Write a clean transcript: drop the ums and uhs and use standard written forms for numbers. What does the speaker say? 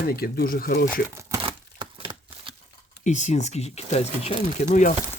Чайники дуже хороші. Ісінські китайські чайники. Ну, я